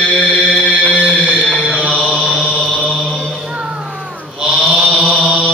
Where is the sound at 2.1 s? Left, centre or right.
Left.